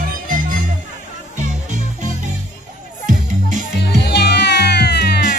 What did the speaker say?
Iya.